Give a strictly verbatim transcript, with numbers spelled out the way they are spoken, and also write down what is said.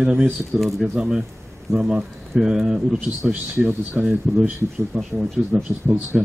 Miejsce, które odwiedzamy w ramach e, uroczystości odzyskania niepodległości przez naszą ojczyznę, przez Polskę.